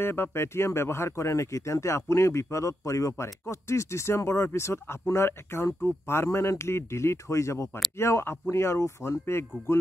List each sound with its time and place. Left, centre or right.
0.0 s speech: left